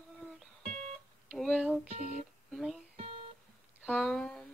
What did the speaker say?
Will keep me calm.